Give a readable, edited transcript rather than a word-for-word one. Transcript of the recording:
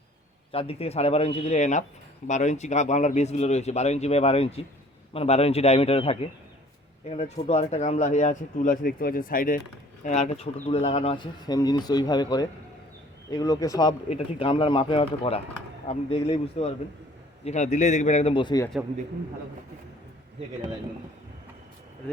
চারদিক থেকে 12.5 ইঞ্চি দিলে এনাফ। 12 ইঞ্চি গামলার বেসগুলো রয়েছে, 12 ইঞ্চি বাই 12 ইঞ্চি, মানে 12 ইঞ্চি ডায়ামিটারে থাকে। এখানে ছোটো আরেকটা গামলা হয়ে আছে, টুল আছে দেখতে পাচ্ছেন সাইডে, আরেকটা ছোটো টুলে লাগানো আছে, সেম জিনিস ওইভাবে করে। এগুলোকে সব এটা ঠিক গামলার মাপে মাপে করা, আপনি দেখলেই বুঝতে পারবেন। যেখানে দিলেই দেখবেন একদম বসেই যাচ্ছে। আপনি দেখুন ভালো করে, ঢেকে যাবে একদম।